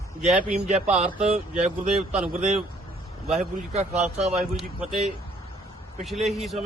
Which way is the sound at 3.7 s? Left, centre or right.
Right.